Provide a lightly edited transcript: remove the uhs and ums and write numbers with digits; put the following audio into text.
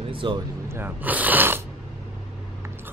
Hết rồi thì mới làm.